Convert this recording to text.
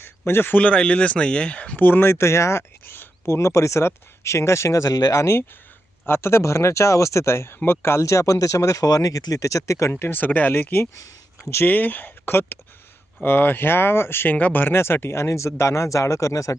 म्हणजे फुलं राहिलेलेच नाही आहे. पूर्ण इथं ह्या पूर्ण परिसरात शेंगा शेंगा झालेल्या आहे आणि आता ते भरण्याच्या अवस्थेत आहे. मग काल जे आपण त्याच्यामध्ये फवारणी घेतली त्याच्यात ते कंटेंट सगळे आले की जे खत ह्या शेंगा भरण्यासाठी आणि दाणा जाडं करण्यासाठी.